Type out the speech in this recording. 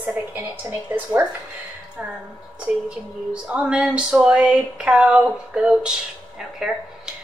In it to make this work. So you can use almond, soy, cow, goat, I don't care.